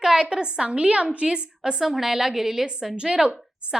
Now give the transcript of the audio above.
काय तर सांगली आमचीच असं म्हणायला गेलेले संजय राऊत.